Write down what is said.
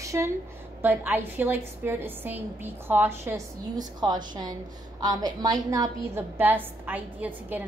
But I feel like Spirit is saying be cautious, use caution. It might not be the best idea to get